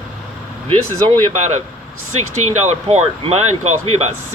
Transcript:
This is only about a $16 part. Mine cost me about